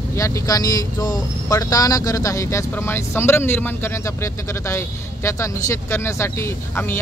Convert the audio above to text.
या ठिकाणी जो पडताळणा करत आहे, त्याचप्रमाणे संभ्रम निर्माण करण्याचा प्रयत्न करत आहे, त्याचा निषेध करण्यासाठी आम्ही.